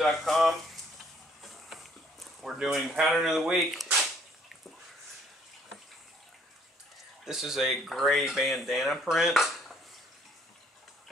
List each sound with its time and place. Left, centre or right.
0.0 s speech: centre
1.5 s a sound: centre
7.2 s speech: centre